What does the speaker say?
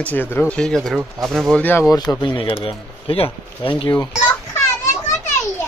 चाहिए ध्रुव। ठीक है ध्रुव, आपने बोल दिया, अब और शॉपिंग नहीं कर रहे हम, ठीक है, thank you. खाने को चाहिए।